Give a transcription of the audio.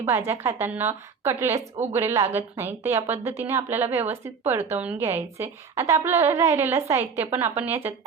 भाज्या खाताना कटलेट्स उघडे लागत नाही. तर या पद्धतीने आपल्याला व्यवस्थित परतवून घ्यायचे. आता आपलं राहिलेलं साहित्य पण आपण याच्यात.